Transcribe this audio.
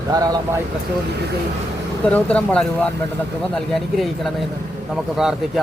ധാരാളമായി പ്രചോദിക്കുകയും ഉത്തരോത്തരം വളരുവാൻ വേണ്ടുന്ന കൃപ നൽകി അനുഗ്രഹിക്കണമെന്ന് നമുക്ക് പ്രാർത്ഥിക്കാം.